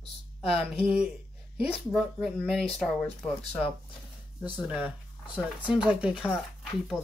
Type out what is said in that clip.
He's written many Star Wars books, so this is so it seems like they caught people.